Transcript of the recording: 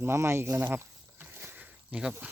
มาใหม่อีกแล้วนะครับ นี่ครับ